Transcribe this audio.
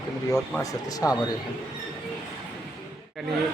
কিন্তু यवतमाळ असं ते शाहबारी आहे. आणि.